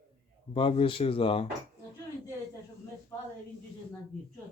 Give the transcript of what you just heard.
Баби шиза. А чого він дивиться, щоб ми спали, а він біжить на двір? Чого?